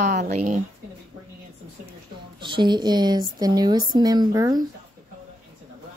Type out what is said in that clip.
She is the newest member.